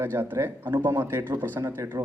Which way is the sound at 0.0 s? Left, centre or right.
Right.